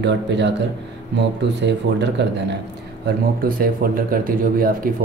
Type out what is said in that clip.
Dot पे जाकर move to save folder कर देना है। और move to save folder करते जो भी आपकी।